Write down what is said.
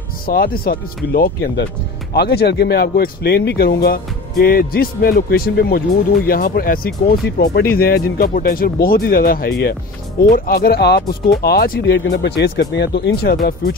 साथ ही साथ इस व्लॉग के अंदर आगे चल के मैं आपको एक्सप्लेन भी करूंगा कि जिस मैं लोकेशन पे मौजूद हूँ यहाँ पर ऐसी कौन सी प्रॉपर्टीज़ हैं जिनका पोटेंशियल बहुत ही ज़्यादा हाई है और अगर आप उसको आज की डेट के अंदर परचेज़ करते हैं तो इंशाअल्लाह।